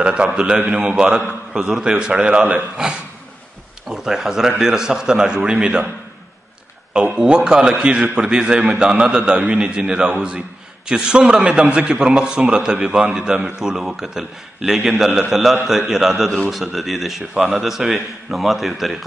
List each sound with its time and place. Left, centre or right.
0.0 s a sound: centre
0.3 s a man's voice: centre
3.9 s a man's voice: centre
6.9 s a man's voice: centre